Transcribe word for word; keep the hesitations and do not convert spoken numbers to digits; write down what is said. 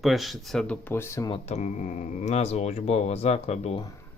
Пишеться, допустимо, там назва учбового закладу.